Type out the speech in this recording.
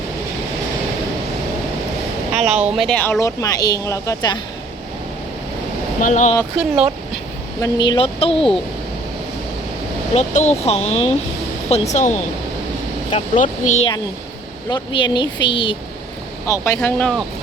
ถ้าเราไม่ได้เอารถมาเองเราก็จะ มารอขึ้นรถ มันมีรถตู้ รถตู้ของขนส่ง กับรถเวียน รถเวียนนี้ฟรี ออกไปข้างนอก